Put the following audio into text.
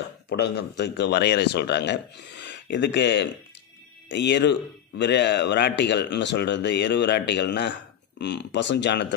புடங்கத்துக்கு வரையறை சொல்கிறாங்க. இதுக்கு எரு விராட்டிகள்னு சொல்கிறது. எரு விராட்டிகள்னால் பசுஞ்சாணத்தில்.